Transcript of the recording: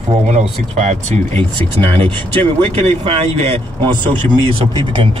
410-652-8698. Jimmy, where can they find you at on social media so people can